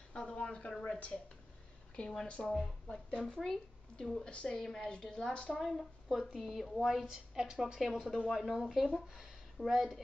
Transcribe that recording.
Not the one that's got a red tip. Okay, when it's all like them three, do the same as you did last time. Put the white Xbox cable to the white normal cable. Red.